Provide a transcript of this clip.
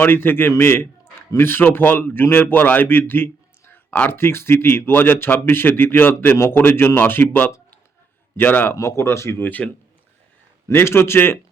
থেকে মে মিশ্র ফল, জুনের পর আয় বৃদ্ধি, আর্থিক স্থিতি 2026-এর দ্বিতীয়ার্ধে মকরের জন্য আশীর্বাদ, যারা মকর রাশি রয়েছেন। নেক্সট হচ্ছে